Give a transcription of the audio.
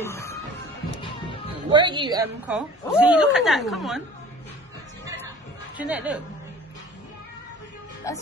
Where are you, Cole? See, look at that. Come on. Jeanette, look. That's